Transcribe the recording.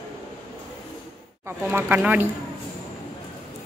பார்ப்போமா கண்ணாடி.